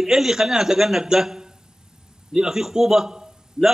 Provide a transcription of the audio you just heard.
إيه اللي يخلينا نتجنب ده؟ يبقى في خطوبه. لا.